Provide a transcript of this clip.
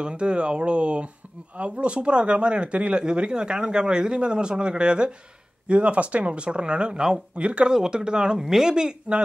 வந்து அவ்வளோ அவ்வளோ சூப்பராக இருக்கிற மாதிரி எனக்கு தெரியல. இது வரைக்கும் நான் கேனன் கேமரா எதுலையுமே அந்த மாதிரி சொன்னது கிடையாது. இதுதான் ஃபஸ்ட் டைம் அப்படி சொல்கிறேன். நான் இருக்கிறத ஒத்துக்கிட்டு தான் ஆகணும். மேபி நான்